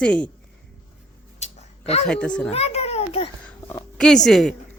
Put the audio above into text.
খাইতেছে না। কি হইছে?